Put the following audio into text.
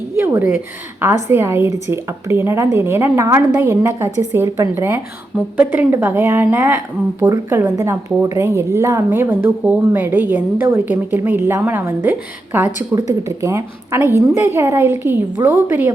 ஒரு ஆசை ஆயிடுச்சு. அப்படி என்னடா இந்த எண்ணெய், ஏன்னா நானும் தான் எண்ணெய் காய்ச்சி சேல் பண்ணுறேன். 32 வகையான பொருட்கள் வந்து நான் போடுறேன். எல்லாமே வந்து ஹோம்மேடு, எந்த ஒரு கெமிக்கலுமே இல்லாமல் நான் வந்து காய்ச்சி கொடுத்துக்கிட்டு இருக்கேன். ஆனால் இந்த ஹேர் ஆயிலுக்கு இவ்வளோ பெரிய